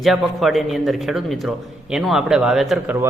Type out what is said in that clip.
બીજા પખવાડિયાની અંદર ખેડૂત મિત્રો એનું આપણે વાવેતર કરવા.